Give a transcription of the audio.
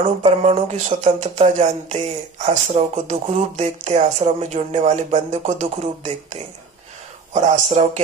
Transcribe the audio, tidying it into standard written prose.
अणु परमाणु की स्वतंत्रता जानते, आश्रव को दुख रूप देखते, आश्रव में जुड़ने वाले बंध को दुख रूप देखते और आश्रव के।